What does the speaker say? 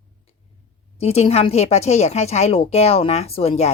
จริงๆทำเทปาเช่อยากให้ใช้โหลแก้วนะ ส่วนใหญ่